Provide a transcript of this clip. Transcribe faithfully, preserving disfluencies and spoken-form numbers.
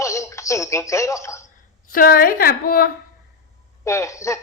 ยังซื้อถือเฉยเนาะ เสยค่ะปู เออ